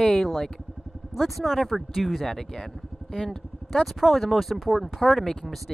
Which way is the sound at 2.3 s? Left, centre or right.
Centre.